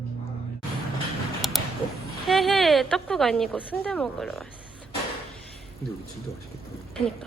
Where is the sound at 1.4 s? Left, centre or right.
Centre.